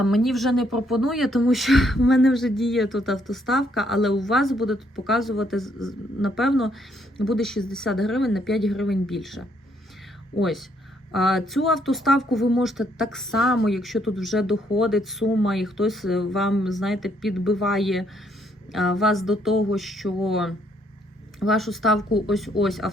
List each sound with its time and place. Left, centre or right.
0.0 s speech: centre
10.3 s speech: centre
11.1 s speech: centre